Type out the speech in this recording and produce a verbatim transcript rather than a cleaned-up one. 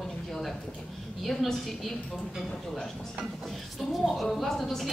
Діалектики, єдності і протилежності. Тому, власне, дослідження.